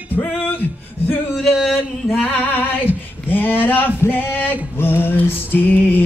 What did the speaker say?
Proved through the night that our flag was still.